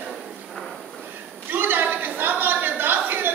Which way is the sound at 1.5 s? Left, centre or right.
Right.